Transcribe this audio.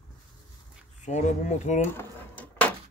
Sonra bu motorun